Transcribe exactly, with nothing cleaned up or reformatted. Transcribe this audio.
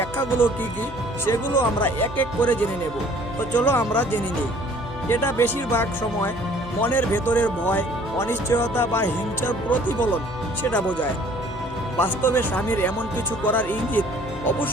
ব্যাখ্যাগুলো কি কি সেগুলো আমরা এক এক করে জেনে নেব। তো চলো আমরা জেনে নিই। এটা বেশিরভাগ সময় মনের ভেতরের ভয়, অনিশ্চয়তা বা হিংসার প্রতিফলন সেটা বোঝায়। বাস্তবে স্বামীর এমন কিছু করার ইঙ্গিত অবশ্যই।